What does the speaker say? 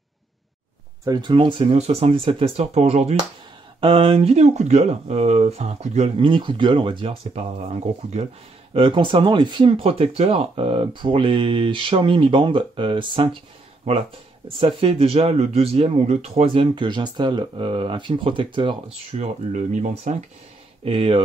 Salut tout le monde, c'est Neo77 Tester pour aujourd'hui. Une vidéo coup de gueule, enfin un coup de gueule, mini coup de gueule on va dire, c'est pas un gros coup de gueule, concernant les films protecteurs pour les Xiaomi Mi Band 5. Voilà, ça fait déjà le deuxième ou le troisième que j'installe un film protecteur sur le Mi Band 5. Et